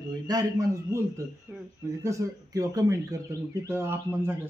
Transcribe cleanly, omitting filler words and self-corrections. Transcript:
Direct माणूस बोलतं म्हणजे कसं किंवा कमेंट करतं, मग तिथं अपमान झाला.